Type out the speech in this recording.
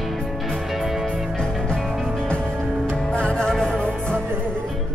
Find out on Sunday.